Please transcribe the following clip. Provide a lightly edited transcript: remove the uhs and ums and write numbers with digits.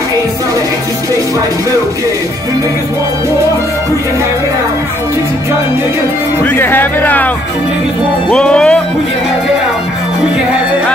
Ain't solid extra space like Metal Gear. You niggas want war? We can have it out. Get your gun, nigga. We can have it out. You niggas want war? We can have it out. We can have it out.